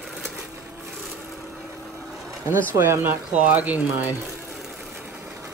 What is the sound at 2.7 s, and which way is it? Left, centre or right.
Speech, right.